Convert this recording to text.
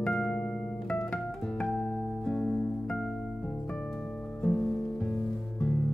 (no speech)